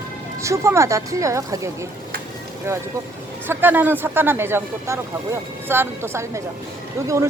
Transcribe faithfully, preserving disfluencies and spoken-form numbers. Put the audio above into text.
슈퍼마다 틀려요, 가격이. 그래가지고 삭가나는 삭가나 매장 또 따로 가고요. 쌀은 또 쌀 매장. 여기 오늘.